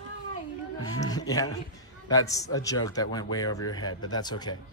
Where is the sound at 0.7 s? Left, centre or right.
Centre.